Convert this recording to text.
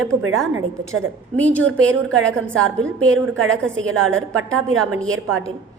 திறப்பு விழா நடைபெற்றது. மீஞ்சூர் பேரூர் கழகம் சார்பில் பேரூர் கழக செயலாளர் பட்டாபிராமன் ஏற்பாட்டில்.